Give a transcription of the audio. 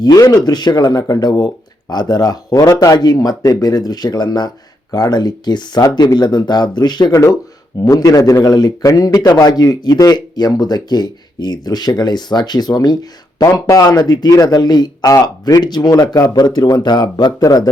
ಏನು ದೃಶ್ಯಗಳನ್ನು ಕಂಡವೋ ಅದರ ಹೊರತಾಗಿ ಮತ್ತೆ ಬೇರೆ ದೃಶ್ಯಗಳನ್ನು ಕಾಣಲಿಕ್ಕೆ ಸಾಧ್ಯವಿಲ್ಲದಂತಹ ದೃಶ್ಯಗಳು ಮುಂದಿನ ದಿನಗಳಲ್ಲಿ ಖಂಡಿತವಾಗಿಯೂ ಇದೆ ಎಂಬುದಕ್ಕೆ ಈ ದೃಶ್ಯಗಳೇ ಸಾಕ್ಷಿ ಸ್ವಾಮಿ. ಪಂಪಾ ನದಿ ತೀರದಲ್ಲಿ ಆ ಬ್ರಿಡ್ಜ್ ಮೂಲಕ ಬರುತ್ತಿರುವಂತಹ ಭಕ್ತರ.